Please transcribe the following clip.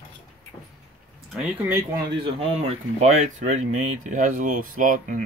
And you can make one of these at home, or you can buy it ready-made. It has a little slot and